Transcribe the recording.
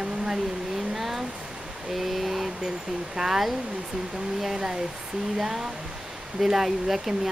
Llamo María Elena del Pencal, me siento muy agradecida de la ayuda que me